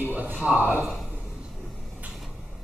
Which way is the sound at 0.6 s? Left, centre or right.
Right.